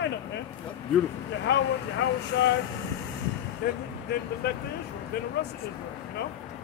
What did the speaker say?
Up, man. Beautiful. Yahweh, Yahawashi, then the elect of Israel, then the rest of Israel, you know?